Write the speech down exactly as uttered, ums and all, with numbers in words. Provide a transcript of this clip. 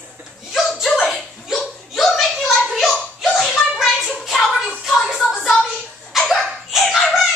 You'll do it! You'll you'll make me like you! You'll you'll eat my brains, you coward! You call yourself a zombie! Edgar, eat my brains!